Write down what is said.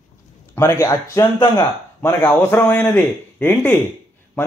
మనకి అత్యంతంగా మనకి అవసరమైనది ఏంటి? మన